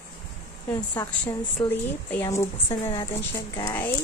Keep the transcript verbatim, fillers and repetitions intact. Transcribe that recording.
Transaction slip. Ayan, bubuksan na natin siya, guys.